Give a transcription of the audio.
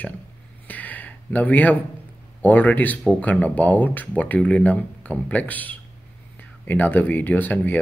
Now we have already spoken about botulinum complex in other videos, and we